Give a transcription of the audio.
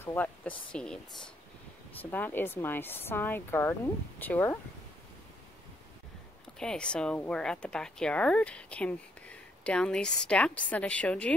Collect the seeds. So that is my side garden tour. Okay, so we're at the backyard. Came down these steps that I showed you.